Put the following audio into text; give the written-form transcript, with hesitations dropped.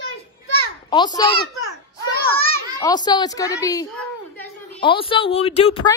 Also, it's going to be. Also, we'll do pranks.